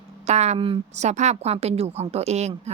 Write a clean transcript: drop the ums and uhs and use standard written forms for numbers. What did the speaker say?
ตามสภาพความเป็นอยู่ของตัวเอง